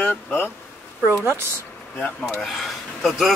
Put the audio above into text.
Hvad? Bronuts. Ja, nå ja. Der døde.